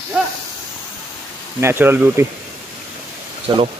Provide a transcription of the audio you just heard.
Natural beauty. चलो।